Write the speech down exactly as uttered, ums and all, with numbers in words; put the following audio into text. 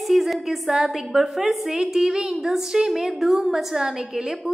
Season के साथ एक बार फिर से टीवी इंडस्ट्री में धूम मचाने के लिए।